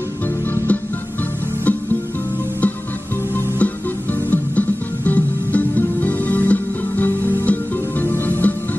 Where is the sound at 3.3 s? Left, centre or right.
Left.